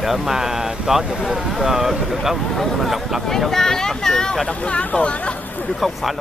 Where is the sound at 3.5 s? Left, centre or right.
Centre.